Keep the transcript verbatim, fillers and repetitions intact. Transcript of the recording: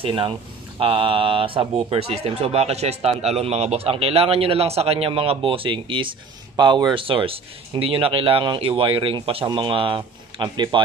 Ng uh, subwoofer system. So bakit siya stand alone, mga boss? Ang kailangan nyo na lang sa kanya, mga bossing, is power source. Hindi nyo na kailangang i-wiring pa sa mga amplifier.